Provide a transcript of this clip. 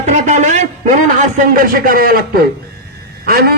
आलोय म्हणून हा संघर्ष करावा लागतोय. आम्ही.